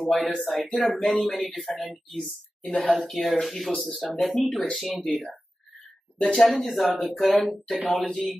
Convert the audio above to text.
Provider side. There are many, many different entities in the healthcare ecosystem that need to exchange data. The challenges are the current technology.